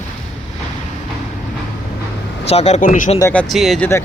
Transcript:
চাকার কন্ডিশন দেখাচ্ছি, এই যে।